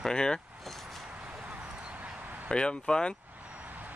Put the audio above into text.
Right here. Are you having fun?